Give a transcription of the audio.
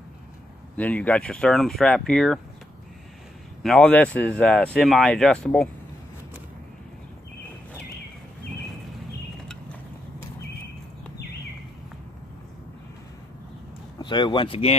Then you've got your sternum strap here. And all this is semi-adjustable. So once again,